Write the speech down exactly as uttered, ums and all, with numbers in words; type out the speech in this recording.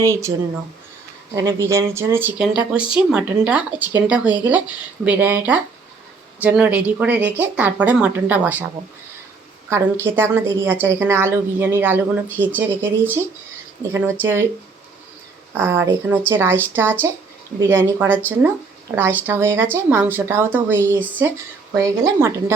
জন্য এখানে বিরিয়ানির জন্য চিকেনটা কষছি, মাটনটা চিকেনটা হয়ে গেলে বিরিয়ানিটা জন্য রেডি করে রেখে তারপরে মাটনটা বসাবো, কারণ খেতে এখনও দেরি আছে। আর এখানে আলু, বিরিয়ানির আলুগুলো ভেজে রেখে দিয়েছি। এখানে হচ্ছে, আর এখানে হচ্ছে রাইসটা আছে বিরিয়ানি করার জন্য। রাইসটা হয়ে গেছে, মাংসটাও তো হয়েই এসছে, হয়ে গেলে মাটনটা।